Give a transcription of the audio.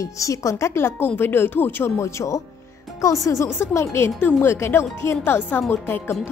Chỉ còn cách là cùng với đối thủ chôn một chỗ. Cậu sử dụng sức mạnh đến từ 10 cái động thiên tạo ra một cái cấm.